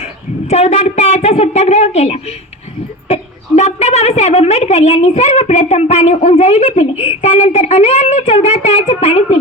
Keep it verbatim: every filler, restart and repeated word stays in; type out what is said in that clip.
चवदार तळ्याचा सत्याग्रह केला. डॉक्टर बाबासाहेब आंबेडकर यांनी सर्वप्रथम पाणी उजळीले पिले. त्यानंतर अनुयायांनी चवदार तळ्याचे पाणी पिले.